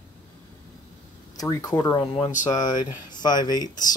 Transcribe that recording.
3/4 on one side, 5/8